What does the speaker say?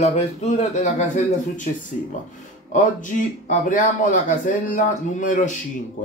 L'apertura della casella successiva. Oggi apriamo la casella numero 5.